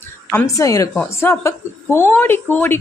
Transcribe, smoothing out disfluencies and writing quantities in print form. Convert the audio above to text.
அம்சம் இருக்கும். ஸோ அப்போ கோடி கோடி.